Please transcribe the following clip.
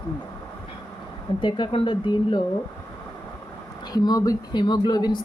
అంతేకాకుండా దీనిలో హిమోగ్లోబిన్.